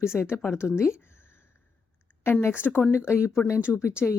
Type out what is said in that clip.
అయితే పడుతుంది. And next కొన్ని ఇప్పుడు నేను చూపించే.